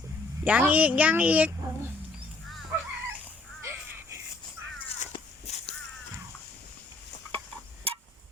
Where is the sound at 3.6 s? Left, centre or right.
Right.